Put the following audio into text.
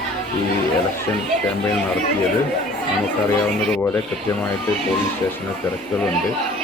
ഈ election campaign നടത്തിയത്. നമുക്കറിയാവുന്നതുപോലെ കൃത്യമായിട്ട് പോളിംഗ് സ്റ്റേഷനിൽ തിരക്കുകളുണ്ട്.